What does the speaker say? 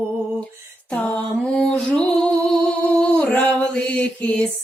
Там у журавлихи.